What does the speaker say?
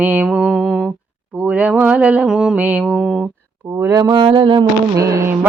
మేము, పూలమాలలము మేము, పూలమాలలము మేము.